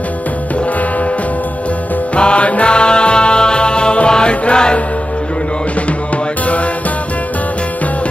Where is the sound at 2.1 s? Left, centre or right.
Left.